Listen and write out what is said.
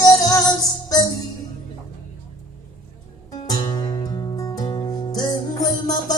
Quieras pedir. Tengo el mapa.